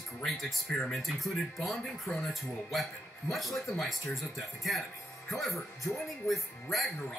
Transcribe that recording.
Great experiment included bonding Krona to a weapon, much like the Meisters of Death Academy. However, joining with Ragnarok